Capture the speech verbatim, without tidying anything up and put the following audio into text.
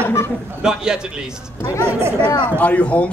Not yet, at least. I got expelled. Are you home?